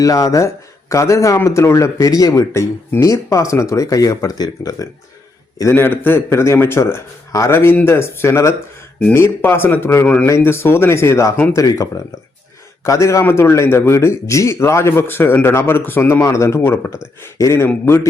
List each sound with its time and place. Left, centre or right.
0.0 s speech: left
5.7 s a man's voice: left
16.2 s a man's voice: left